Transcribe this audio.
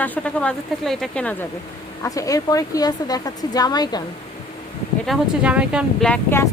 400 টাকা বাজেট থাকলে এটা কেনা যাবে। আচ্ছা, এরপরে কি আছে দেখাচ্ছি, জামাইকান। এটা হচ্ছে জামাইকান ব্ল্যাক।